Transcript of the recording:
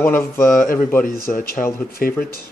One of everybody's childhood favorite.